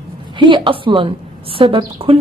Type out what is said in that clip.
هي أصلا سبب كل.